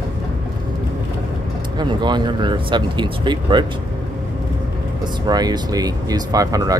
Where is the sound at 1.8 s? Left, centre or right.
Centre.